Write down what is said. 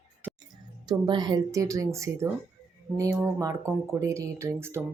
ತುಂಬ healthy drinks ಇದು. ನೀವು ಮಾಡ್ಕೊಂಡು ಕುಡೀರಿ ಈ ಡ್ರಿಂಕ್ಸ್ ತುಂಬ.